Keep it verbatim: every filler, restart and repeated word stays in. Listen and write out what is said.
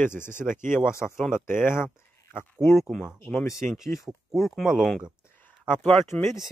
Esse daqui é o açafrão da terra, a cúrcuma, o nome científico cúrcuma longa. A parte medicinal.